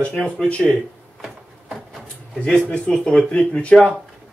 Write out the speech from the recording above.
Начнем с ключей. Здесь присутствует три ключа.